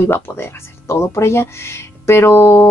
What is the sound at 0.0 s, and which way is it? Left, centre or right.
Speech, left.